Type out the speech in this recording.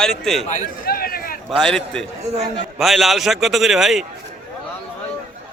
বাইরেতে বাইরেতে। ভাই লাল শাক কত করে ভাই?